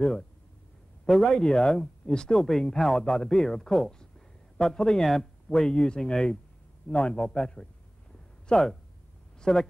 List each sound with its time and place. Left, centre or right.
1.1 s a man's voice: centre; by 7.7 s left
8.5 s speech: centre